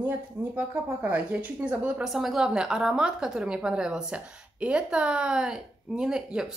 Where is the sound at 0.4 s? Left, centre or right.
Right.